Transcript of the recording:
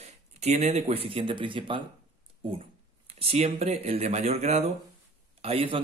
Tiene de coeficiente principal 1. Siempre el de mayor grado, ahí es donde